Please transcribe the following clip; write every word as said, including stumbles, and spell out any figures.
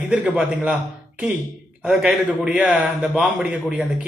இது இருக்கு பார்த்தீங்களா, கீ, அதாவது கையில் இருக்கக்கூடிய அந்த பாம்பு அடிக்கக்கூடிய அந்த கீ.